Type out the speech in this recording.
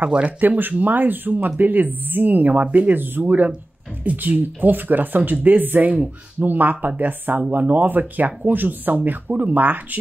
Agora, temos mais uma belezinha, uma belezura de configuração, de desenho no mapa dessa lua nova, que é a conjunção Mercúrio-Marte.